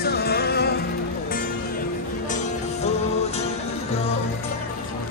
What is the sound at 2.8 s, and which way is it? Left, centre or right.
Music, centre.